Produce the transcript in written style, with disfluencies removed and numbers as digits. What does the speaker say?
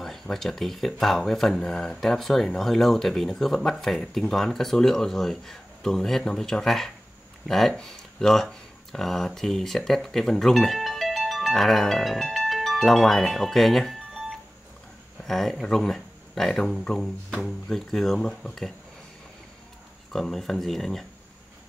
Rồi, các bác chờ tí vào cái phần test áp suất này nó hơi lâu, tại vì nó cứ vẫn bắt phải tính toán các số liệu rồi tuần hết nó mới cho ra. Đấy, rồi thì sẽ test cái phần rung này, loa ngoài này, ok nhé. Đấy, rung này, đấy, rung rung rung ghê gớm luôn, ok. Còn mấy phần gì nữa nhỉ?